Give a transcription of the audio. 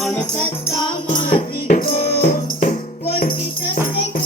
சத்தா மாத்திக்கோ. பொய்க்கு தந்தை.